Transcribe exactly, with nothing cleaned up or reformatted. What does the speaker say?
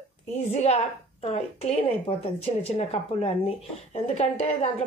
ఈజీగా క్లీన్ అయిపోతుంది చిన్న చిన్న కప్పులు అన్నీ. ఎందుకంటే దాంట్లో.